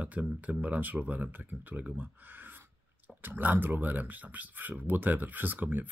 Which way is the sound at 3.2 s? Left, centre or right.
Right.